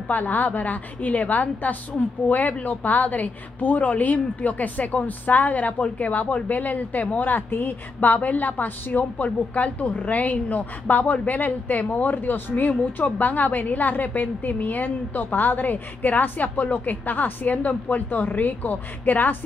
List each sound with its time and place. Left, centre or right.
0.1 s a woman's voice: left